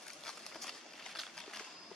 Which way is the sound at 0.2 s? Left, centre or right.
Centre.